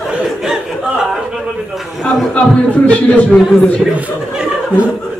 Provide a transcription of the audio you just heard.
आफू यत्रो सिरियस भएको रहेछ।